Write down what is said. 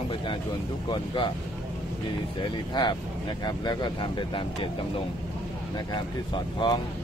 ประชาชนทุกคนก็ มีเสรีภาพนะครับ แล้วก็ทำไปตามเจตจำนง นะครับ ที่สอดคล้อง